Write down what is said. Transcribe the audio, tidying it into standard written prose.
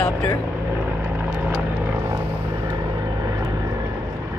Helicopter.